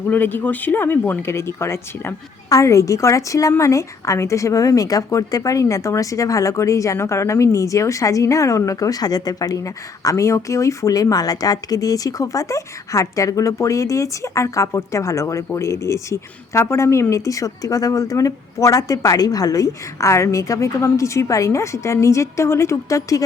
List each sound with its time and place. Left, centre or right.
0.1 s speech: left
10.0 s speech: left